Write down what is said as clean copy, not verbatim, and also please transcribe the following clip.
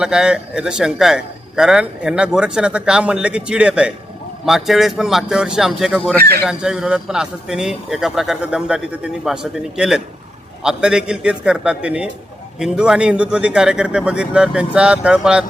काय याचं शंका आहे, कारण यांना गोरक्षणाचं काम म्हणलं की चीड येत आहे. मागच्या वेळेस पण, मागच्या वर्षी आमच्या एका गोरक्षकांच्या विरोधात पण असंच त्यांनी एका प्रकारचं दमदाटीचं त्यांनी भाषा त्यांनी केलेत. आत्ता देखील तेच करतात त्यांनी. हिंदू आणि हिंदुत्ववादी कार्यकर्ते बघितलं, त्यांचा तळपायात.